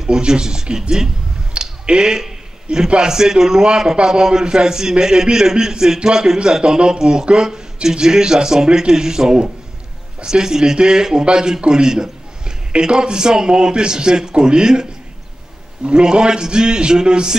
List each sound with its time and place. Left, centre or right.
0.0 s a man's voice: right
1.6 s a sound: right
1.9 s a man's voice: right
3.0 s a man's voice: centre